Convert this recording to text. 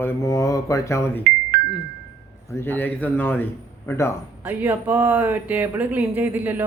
ഗോതമ്പ് മാവ് കുഴച്ചാൽ മതി. അത് ശരിയാക്കി തന്നാൽ മതി കേട്ടോ. അയ്യോ, അപ്പോൾ ടേബിള് ക്ലീൻ ചെയ്തില്ലല്ലോ.